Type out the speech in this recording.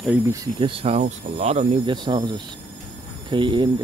ABC Guest House, a lot of new guest houses. K-Inn.